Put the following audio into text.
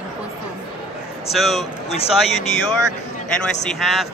So we saw you in New York, NYC Half.